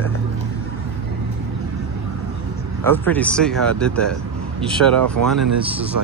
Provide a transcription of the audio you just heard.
That was pretty sick how I did that. You shut off one and it's just like.